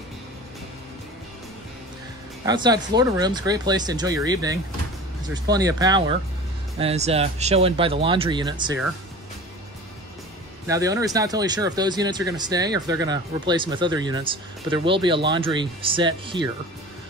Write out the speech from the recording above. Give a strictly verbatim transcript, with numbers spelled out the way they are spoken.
Outside Florida rooms, great place to enjoy your evening, as there's plenty of power, as uh, shown by the laundry units here. Now, the owner is not totally sure if those units are gonna stay or if they're gonna replace them with other units, but there will be a laundry set here.